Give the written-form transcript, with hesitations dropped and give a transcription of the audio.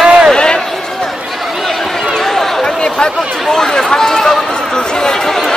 형님 팔꿈치 모으세요. 상체 submission 조심.